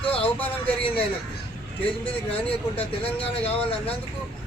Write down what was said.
అవమానం జరిగింది ఆయనకు. స్టేజ్ మీదకి రానియకుండా తెలంగాణ కావాలన్నందుకు.